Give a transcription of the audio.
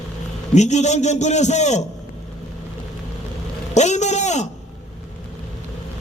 민주당 정권에서 얼마나